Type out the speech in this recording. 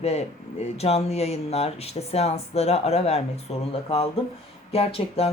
Ve canlı yayınlar, işte seanslara ara vermek zorunda kaldım. Gerçekten.